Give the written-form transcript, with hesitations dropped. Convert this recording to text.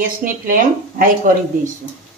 ગેસની flame high કરી દઈશું.